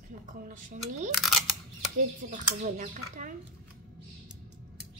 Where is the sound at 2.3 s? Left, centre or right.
Right.